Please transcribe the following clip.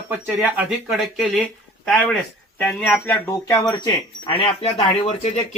तपश्चर्या अधिक कडक केली. त्यावेळेस त्यांनी आपल्या डोक्यावरचे आणि आपल्या दाढीवरचे जे